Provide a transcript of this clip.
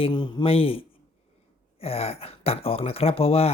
งไม่ ตัดออกนะครับ เพราะว่า